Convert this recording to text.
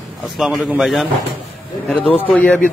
अस्सलाम वालेकुम भाईजान। मेरे दोस्तों, ये अभी।